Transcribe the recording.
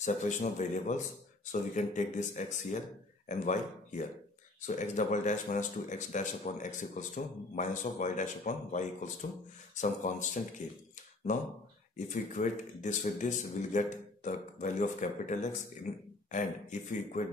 Separation of variables. So we can take this x here and y here. So x double dash minus 2x dash upon x equals to minus of y dash upon y equals to some constant k. Now if we equate this with this, we'll get the value of capital X in, and if we equate